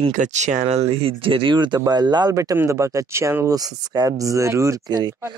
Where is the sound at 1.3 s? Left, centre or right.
Right.